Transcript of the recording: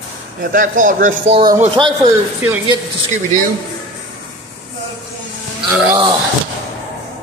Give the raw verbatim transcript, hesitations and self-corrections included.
Yeah, that claw drifts forward. I'm going to try for see if I can get to Scooby-Doo. Uh.